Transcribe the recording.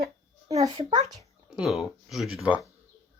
Nasypać? No, rzuć dwa.